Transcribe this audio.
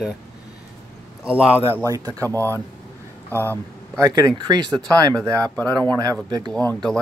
To allow that light to come on. I could increase the time of that, but I don't want to have a big long delay.